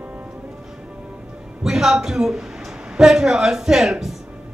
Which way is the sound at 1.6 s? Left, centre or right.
Centre.